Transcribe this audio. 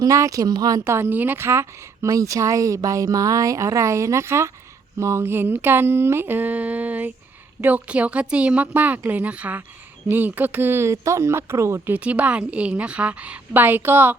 หน้าเข็มพรตอนนี้นะคะ ไม่ใช่ใบไม้อะไรนะคะ มองเห็นกันไหมเอ่ยดกเขียวขจีมากๆเลยนะคะ นี่ก็คือต้นมะกรูดอยู่ที่บ้านเองนะคะ ใบก็